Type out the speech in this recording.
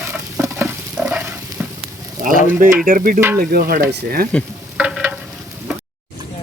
আলামিন ভাই এটার ভিডিও লেগে ফাটাইছে। হ্যাঁ।